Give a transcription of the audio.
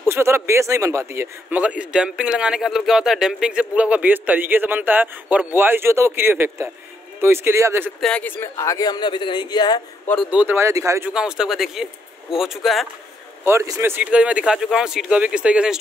उसमें थोड़ा बेस नहीं बन पाती है। मगर इस डैम्पिंग लगाने का मतलब क्या होता है, डैम्पिंग से पूरा आपका बेस तरीके से बनता है और वॉइस जो होता है वो क्लियर फेंकता है। तो इसके लिए आप देख सकते हैं कि इसमें आगे हमने अभी तक नहीं किया है और दो दरवाज़ा दिखा भी चुका हूँ, उस तरफ का देखिए वो हो चुका है। और इसमें सीट का भी मैं दिखा चुका हूँ, सीट का भी किस तरीके से।